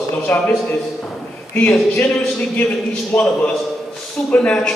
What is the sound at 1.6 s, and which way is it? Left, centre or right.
Speech, left.